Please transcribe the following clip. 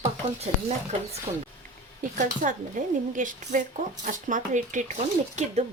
ಹಾಕ್ಕೊಂಡು ಚೆನ್ನಾಗಿ ಕಲಿಸ್ಕೊಂಡು, ಈ ಕಲಸಾದ್ಮೇಲೆ ನಿಮ್ಗೆ ಎಷ್ಟು ಬೇಕೋ ಅಷ್ಟು ಮಾತ್ರ ಹಿಟ್ಟಿಟ್ಕೊಂಡು ಮಿಕ್ಕಿದ್ದು.